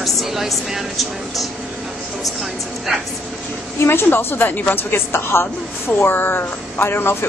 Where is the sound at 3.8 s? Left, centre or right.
Left.